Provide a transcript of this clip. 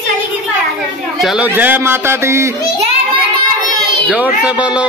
चलो जय माता दी, जोर से बोलो।